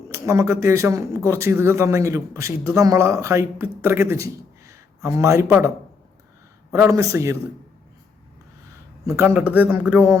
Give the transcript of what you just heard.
നമുക്ക് അത്യാവശ്യം കുറച്ച് ഇത് തന്നെങ്കിലും, പക്ഷെ ഇത് നമ്മളെ ഹൈപ്പ് ഇത്രയ്ക്ക് എത്തിച്ച്. അമ്മാരി പടം ഒരാൾ മിസ് ചെയ്യരുത്. ഒന്ന് കണ്ടിട്ട് നമുക്ക്.